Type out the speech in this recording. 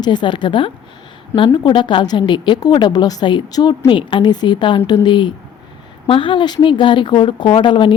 చేశారు కదా, నన్ను కూడా కాల్చండి, ఎక్కువ డబ్బులు వస్తాయి, చూట్ మీ అని సీత అంటుంది. మహాలక్ష్మి గారి కోడలు అని.